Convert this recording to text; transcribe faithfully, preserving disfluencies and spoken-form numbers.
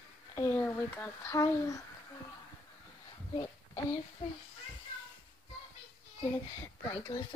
And we got pineapple. We everything. But I